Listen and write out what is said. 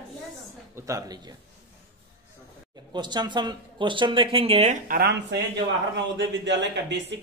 उतार लीजिए। क्वेश्चन देखेंगे आराम से। जवाहर नवोदय विद्यालय का बेसिक।